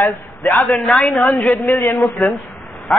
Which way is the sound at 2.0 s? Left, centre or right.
Centre.